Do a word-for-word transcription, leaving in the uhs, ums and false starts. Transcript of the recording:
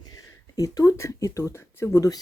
І тут, і тут. Цю буду.